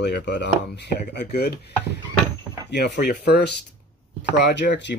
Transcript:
But yeah, a good, you know, for your first project, you